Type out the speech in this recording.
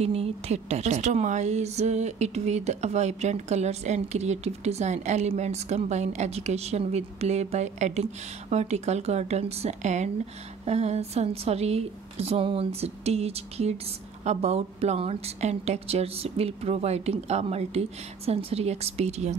Tiny theater. Customize it with vibrant colors and creative design elements. Combine education with play by adding vertical gardens and sensory zones. Teach kids about plants and textures while providing a multi-sensory experience.